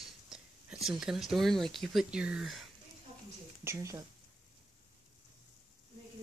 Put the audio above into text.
At some kind of store, and like you put your drink up.